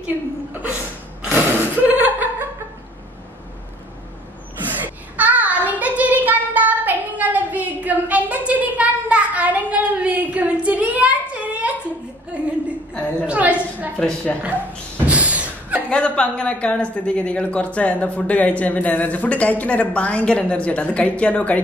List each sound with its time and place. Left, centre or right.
0.0 s a woman's voice: right
1.3 s laughter: right
4.6 s child singing: right
12.3 s a sound: centre
14.3 s speech: centre
15.0 s slam: centre
15.9 s speech: centre